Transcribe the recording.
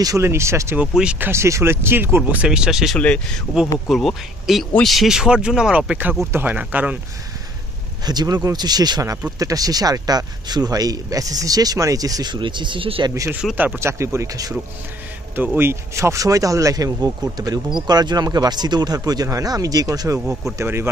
শেষ হলে নিঃশ্বাস নেব, পরীক্ষা শেষ হলে চিল করবো, সেমিস্টার শেষ হলে উপভোগ করব। ওই শেষ হওয়ার জন্য আমার অপেক্ষা করতে হয় না, কারণ জীবনে কোনো কিছু শেষ হয় না, প্রত্যেকটা শেষে আরেকটা শুরু হয়। এই এসএসসি শেষ মানে এইচএসসি শুরু, এইচএসসি শেষ অ্যাডমিশন শুরু, তারপর চাকরি পরীক্ষা শুরু। তো ওই সব সময় তাহলে লাইফে আমি উপভোগ করতে পারি। উপভোগ করার জন্য আমাকে ভার্সিটিতে ওঠার প্রয়োজন হয় না, আমি যে কোনো সময় উপভোগ করতে পারি।